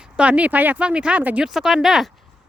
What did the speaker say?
ตอนนี้ไผอยากฟังนิทานก็หยุดซะก่อนเด้อ